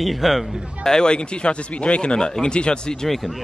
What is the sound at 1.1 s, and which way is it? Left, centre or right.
Speech, left.